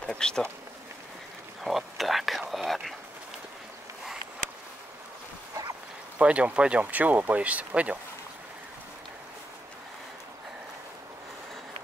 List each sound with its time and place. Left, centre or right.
0.0 s speech: centre
1.6 s whispering: centre
6.1 s speech: right